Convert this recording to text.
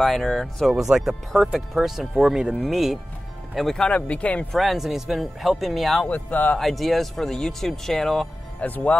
So it was like the perfect person for me to meet. And we kind of became friends, and he's been helping me out with ideas for the YouTube channel as well.